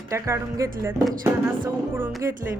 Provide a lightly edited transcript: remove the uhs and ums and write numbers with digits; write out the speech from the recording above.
काढून घेतल्या, ते छान असं उकडून घेतलंय.